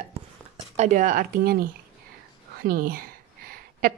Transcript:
Ada artinya nih. Nih.